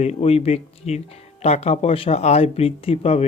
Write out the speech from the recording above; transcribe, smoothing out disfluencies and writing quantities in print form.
ওই ব্যক্তির টাকা পয়সা আয় বৃদ্ধি পাবে।